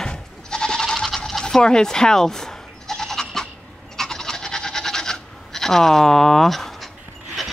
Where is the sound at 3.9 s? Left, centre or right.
Centre.